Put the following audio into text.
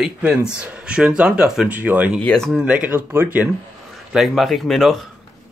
Ich bin's. Schönen Sonntag wünsche ich euch. Ich esse ein leckeres Brötchen. Gleich mache ich mir noch.